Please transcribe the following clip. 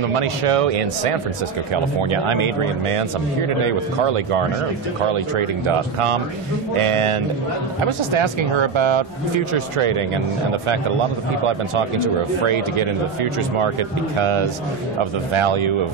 The Money Show in San Francisco, California. I'm Adrian Mans. I'm here today with Carley Garner of CarleyTrading.com. And I was just asking her about futures trading and the fact that a lot of the people I've been talking to are afraid to get into the futures market because of the value of